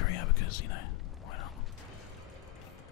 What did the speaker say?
Area because, you know, why not?